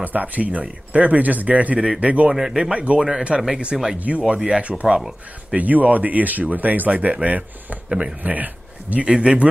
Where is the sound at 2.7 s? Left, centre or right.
Right.